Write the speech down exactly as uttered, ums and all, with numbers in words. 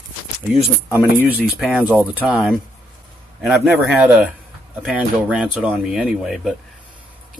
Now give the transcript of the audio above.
I use, I'm gonna use these pans all the time, and I've never had a, a pan go rancid on me anyway, but